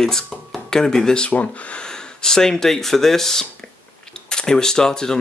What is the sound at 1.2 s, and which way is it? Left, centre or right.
Speech, left.